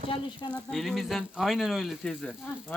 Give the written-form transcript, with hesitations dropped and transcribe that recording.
Çalışkan adam. Elimizden aynen öyle teyze.